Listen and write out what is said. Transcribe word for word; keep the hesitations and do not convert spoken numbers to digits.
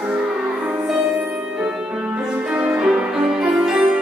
(no speech)